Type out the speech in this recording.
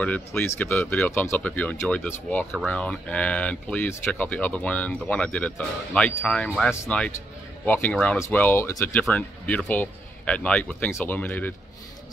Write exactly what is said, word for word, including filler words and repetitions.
Please give the video a thumbs up if you enjoyed this walk around, and please check out the other one, the one I did at the nighttime last night, walking around as well. It's a different, beautiful at night with things illuminated.